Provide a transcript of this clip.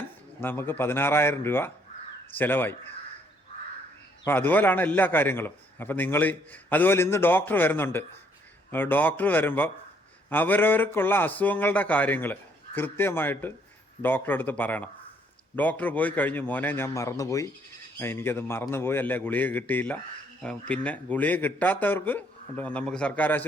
നമുക്ക് 16,000 രൂപ ചിലവായി. അപ്പോൾ അതുപോലാണ് എല്ലാ കാര്യങ്ങളും. അപ്പം നിങ്ങൾ അതുപോലെ ഇന്ന് ഡോക്ടർ വരുന്നുണ്ട്. ഡോക്ടർ വരുമ്പോൾ അവരവർക്കുള്ള അസുഖങ്ങളുടെ കാര്യങ്ങൾ കൃത്യമായിട്ട് ഡോക്ടറെ അടുത്ത് പറയണം. ഡോക്ടർ പോയി കഴിഞ്ഞ്, മോനെ ഞാൻ മറന്നുപോയി, എനിക്കത് മറന്നുപോയി, അല്ലെ ഗുളിക കിട്ടിയില്ല. പിന്നെ ഗുളിക കിട്ടാത്തവർക്ക് നമുക്ക് സർക്കാർ.